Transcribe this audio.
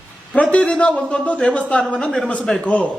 ಪ್ರತಿದಿನ ಒಂದೊಂದು ದೇವಸ್ಥಾನವನ್ನು ನಿರ್ಮಿಸಬೇಕು.